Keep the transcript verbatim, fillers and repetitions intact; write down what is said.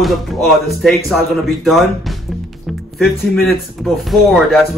The, uh, the steaks are gonna be done. fifteen minutes before, that's when.